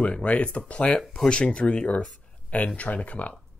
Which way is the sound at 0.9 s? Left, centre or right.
Centre.